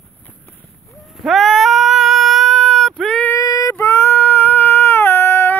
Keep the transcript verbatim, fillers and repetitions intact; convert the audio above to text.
Happy birthday!